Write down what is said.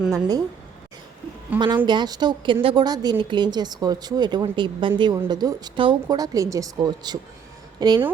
మనం gas stove కింద కూడా దీన్ని క్లీన్ చేసుకోవచ్చు, ఎటువంటి ఇబ్బంది ఉండదు. స్టవ్ కూడా క్లీన్ చేసుకోవచ్చు. నేను.